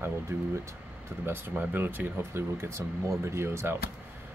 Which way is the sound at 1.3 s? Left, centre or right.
Right.